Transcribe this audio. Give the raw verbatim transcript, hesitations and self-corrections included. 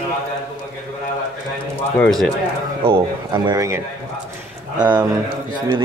Where is it? Oh, I'm wearing it. Um, it's really.